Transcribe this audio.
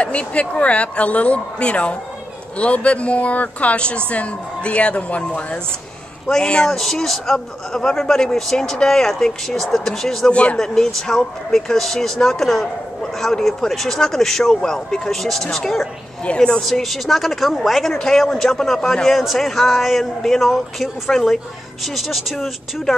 Let me pick her up a little, you know, a little bit more cautious than the other one was. Well, you know, she's of everybody we've seen today, I think she's the one that needs help, because she's not going to, how do you put it? She's not going to show well because she's too scared. Yes. You know, see, she's not going to come wagging her tail and jumping up on you and saying hi and being all cute and friendly. She's just too darn